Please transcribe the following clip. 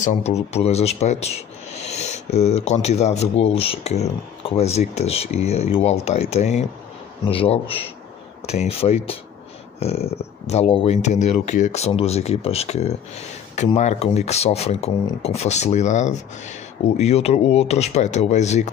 Por dois aspectos. A quantidade de golos que o Besiktas e o Altay têm nos jogos que têm feito, dá logo a entender o que é que são duas equipas que marcam e que sofrem com facilidade. O outro aspecto é o Besiktas.